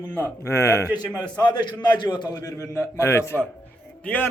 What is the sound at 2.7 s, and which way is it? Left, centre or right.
Speech, left.